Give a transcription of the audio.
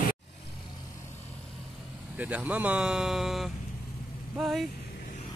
Dadah Mama. Bye.